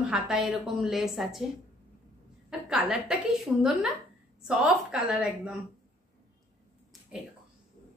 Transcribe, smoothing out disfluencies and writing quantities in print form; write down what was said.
হাতায় এরকম লেস আছে। আর কালারটা কি সুন্দর না, সফট কালার একদম এরকম।